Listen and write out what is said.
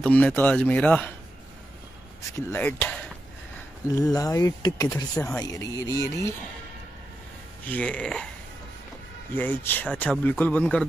तुमने तो आज मेरा। इसकी लाइट किधर से? हाँ ये रही, ये रही, ये रही, ये अच्छा बिल्कुल बंद कर।